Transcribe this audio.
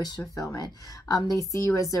Wish fulfillment. They see you as their